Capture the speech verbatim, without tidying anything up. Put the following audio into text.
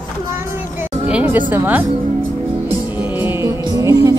Yan yung gusto mo? Yay!